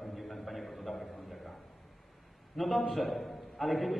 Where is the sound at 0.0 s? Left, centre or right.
Centre.